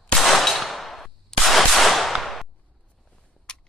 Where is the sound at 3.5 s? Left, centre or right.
Left.